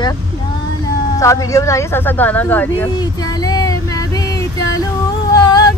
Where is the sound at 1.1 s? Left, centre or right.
Centre.